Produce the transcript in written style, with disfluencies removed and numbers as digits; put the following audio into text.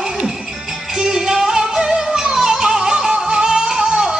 家国。